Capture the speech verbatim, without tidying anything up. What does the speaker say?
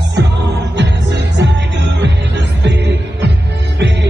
Strong as a tiger and as big, big.